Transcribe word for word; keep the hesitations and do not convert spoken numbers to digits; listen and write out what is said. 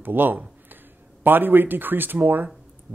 Alone. Body weight decreased more.